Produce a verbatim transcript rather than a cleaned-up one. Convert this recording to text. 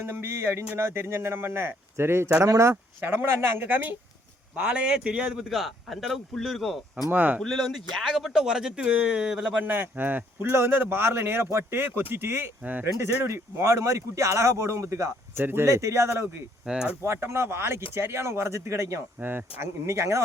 தம்பி அப்படின்னு சொன்னா தெரிஞ்ச என்ன நம்ம என்ன? சரி, சடம்புனா? சடம்புனா என்ன அங்க காமி வாழையே தெரியாது பத்துக்கா, அந்த அளவுக்கு புல்லு இருக்கும். அம்மா. புல்லுல வந்து ஏகப்பட்ட உரச்சத்து வெள்ளை பண்ண. ஆ. புல்ல வந்து அந்த பார்ல நேரா போட்டு கொத்திட்டு ஆ. ரெண்டு சைடு இப்படி மாடு மாதிரி குட்டி அழகா போடுவோம் பத்துக்கா. புல்லே சரி சரி. தெரியாத அளவுக்கு. ஆ. அது போட்டோம்னா வாழைக்கு சரியான உரச்சத்து கிடைக்கும். ஆ. அங்க இன்னைக்கு அங்கதான்.